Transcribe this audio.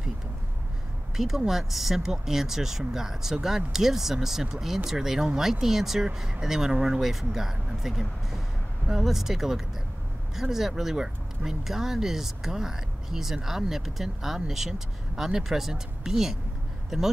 People. People want simple answers from God. So God gives them a simple answer. They don't like the answer, and they want to run away from God. I'm thinking, well, let's take a look at that. How does that really work? I mean, God is God. He's an omnipotent, omniscient, omnipresent being that most